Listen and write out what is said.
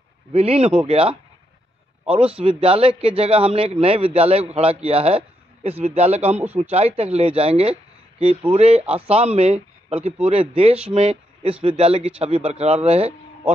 विलीन हो गया और उस विद्यालय के जगह हमने एक नए विद्यालय को खड़ा किया है। इस विद्यालय को हम उस ऊंचाई तक ले जाएंगे कि पूरे आसाम में बल्कि पूरे देश में इस विद्यालय की छवि बरकरार रहे। और।